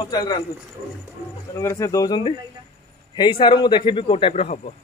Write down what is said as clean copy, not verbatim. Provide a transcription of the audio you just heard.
Style ରାନ୍ଧୁଛି, ତେଣୁକରି ସେ ଦଉଛନ୍ତି। ହେଇସାରୁ ମୁଁ ଦେଖିବି କୋଉ ଟାଇପ୍ର ହବ।